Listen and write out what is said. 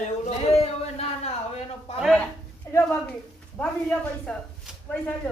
નહીં, હવે ના ના, હવે એનો પાપ. લ્યો ભાભી, ભાભી લ્યો પૈસા, પૈસા લ્યો.